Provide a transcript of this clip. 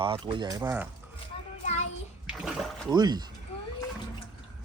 ลาตัวใหญ่มาก ปลาตัวใหญ่ อุ้ย